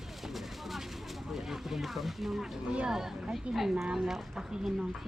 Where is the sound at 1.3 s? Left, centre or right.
Centre.